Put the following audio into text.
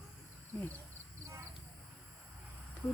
นี่